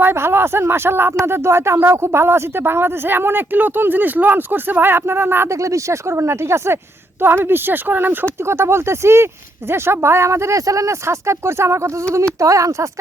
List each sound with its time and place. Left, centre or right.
0.0 s speech: right
5.5 s speech: right
7.2 s speech: right
12.4 s speech: right